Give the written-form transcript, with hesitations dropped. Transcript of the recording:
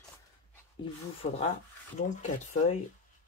Il vous faudra donc 4 feuilles.